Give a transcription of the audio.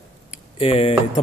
طب.